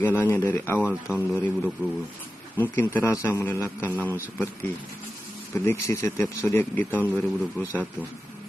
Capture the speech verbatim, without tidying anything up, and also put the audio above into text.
Segalanya dari awal tahun dua ribu dua puluh. Mungkin terasa melelahkan, namun seperti prediksi setiap zodiak di tahun dua ribu dua puluh satu.